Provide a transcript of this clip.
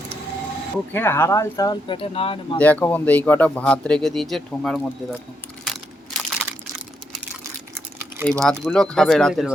খেয়ে হারাল তারাল পেটে না। দেখো বন্ধু, এই কটা ভাত রেখে দিয়েছে ঠোঙার মধ্যে, দেখো এই ভাতগুলো খাবে রাতের।